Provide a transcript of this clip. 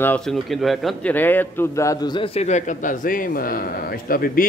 Canal Sinuquinha do Recanto, direto da 206 do Recanto das Emas, Itapebi.